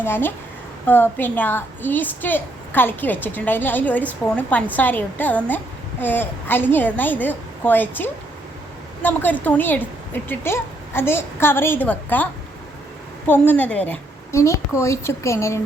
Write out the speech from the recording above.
ഞാൻ പിന്നെ ഈസ്റ്റ് കലക്കി വെച്ചിട്ടുണ്ട്. അതിൽ ഒരു സ്പൂണ് പഞ്ചസാര ഇട്ട് അതൊന്ന് അലിഞ്ഞ് വരുന്ന ഇത് കുഴച്ച് നമുക്കൊരു തുണി ഇട്ടിട്ട് അത് കവർ ചെയ്ത് വെക്കാം പൊങ്ങുന്നത് വരെ. ഇനി കോഴിച്ചുക്ക എങ്ങനെയുണ്ട്?